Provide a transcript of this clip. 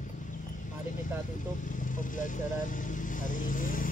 Mari kita tutup pembelajaran hari ini.